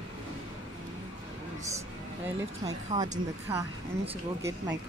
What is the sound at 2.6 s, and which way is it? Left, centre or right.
Speech, centre.